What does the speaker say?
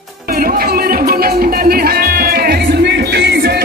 रोम रघुनंदन है। इस मिट्टी से।